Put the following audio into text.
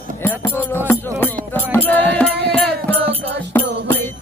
এত কষ্ট হইতাম রে আমি, এত কষ্ট।